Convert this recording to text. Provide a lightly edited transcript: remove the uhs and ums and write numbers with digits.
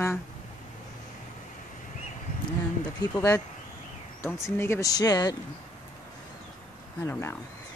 And the people that don't seem to give a shit. I don't know.